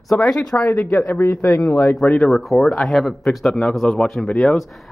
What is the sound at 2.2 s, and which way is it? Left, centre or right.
A man's voice, centre.